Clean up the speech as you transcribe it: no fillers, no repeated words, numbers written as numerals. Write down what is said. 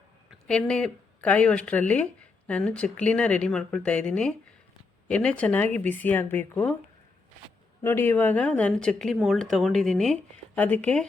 ಎಣ್ಣೆ ಕಾಯುವಷ್ಟರಲ್ಲಿ ನಾನು ಚಕ್ಲಿನ ರೆಡಿ ಮಾಡ್ಕೊಳ್ತಾ ಇದ್ದೀನಿ. ಎಣ್ಣೆ ಚೆನ್ನಾಗಿ ಬಿಸಿ ಆಗಬೇಕು. ನೋಡಿ, ಇವಾಗ ನಾನು ಚಕ್ಲಿ ಮೋಲ್ಡ್ ತೊಗೊಂಡಿದ್ದೀನಿ. ಅದಕ್ಕೆ.